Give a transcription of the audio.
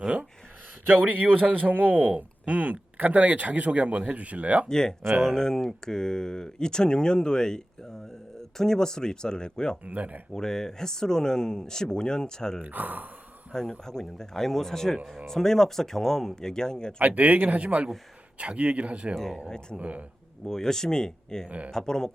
어? 자, 우리 이호산 성우, 간단하게 자기 소개 한번 해주실래요? 예, 네. 저는 그 2006년도에 투니버스로 입사를 했고요. 네네. 올해 햇수로는 15년 차를 하고 있는데, 아니 뭐 사실 선배님 앞에서 경험 얘기하기가 좀 아니, 내 얘기는 하지 말고 자기 얘기를 하세요. 예, 하여튼 뭐 열심히 예, 네. 밥 벌어먹고.